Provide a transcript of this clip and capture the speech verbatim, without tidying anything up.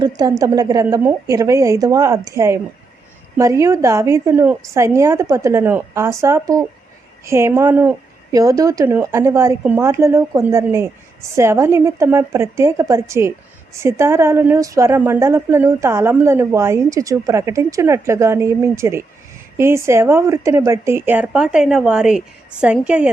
వృత్తాంతముల గ్రంథము ఇరవై ఐదవ అధ్యాయము. మరియు దావీదును సైన్యాధిపతులను ఆసాపు, హేమాను, యెదుతూను అని వారి కుమారులలో కొందరిని సేవ నిమిత్తమై ప్రత్యేకపరిచి సితారాలను, స్వరమండలములను, తాళములను వాయించుచు ప్రకటించునట్లుగా నియమించిరి. ఈ సేవావృత్తిని బట్టి ఏర్పాటైన వారి సంఖ్య.